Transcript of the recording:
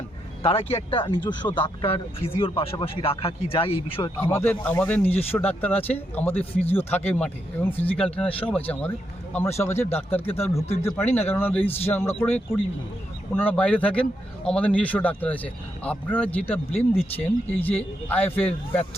তারা কি একটা নিজস্ব ডাক্তার ফিজিওর পাশাপাশি রাখা কি যায়, এই বিষয়ে কি আমাদের নিজস্ব ডাক্তার আছে, আমাদের ফিজিও থাকে মাঠে এবং ফিজিক্যাল ট্রেনার সব আছে আমাদের, আমরা সব আছে। ডাক্তারকে তার ঢুকতে দিতে পারি না, কারণ রেজিস্ট্রেশন আমরা করিনি, ওনারা বাইরে থাকেন, আমাদের নিজস্ব ডাক্তার আছে। আপনারা যেটা ব্লেম দিচ্ছেন এই যে আইএফএর ব্যর্থ।